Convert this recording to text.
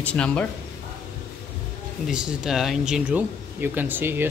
Number. This is the engine room. You can see here.